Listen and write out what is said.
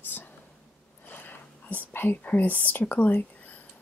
As the paper is struggling.